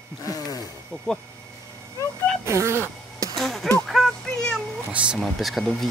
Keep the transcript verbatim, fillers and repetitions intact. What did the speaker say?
Cocô. Meu cabelo. Meu cabelo. Nossa, mano, pescador.